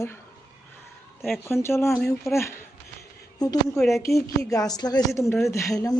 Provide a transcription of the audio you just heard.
তো এখন চলো আমি উপরে নতুন করে কি কি গাছ লাগাইছি তোমরা দেখাইলাম।